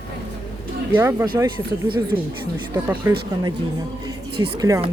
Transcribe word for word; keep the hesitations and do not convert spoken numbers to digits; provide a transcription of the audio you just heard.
Я вважаю, що це дуже зручно, що така кришка надійна цій склянки.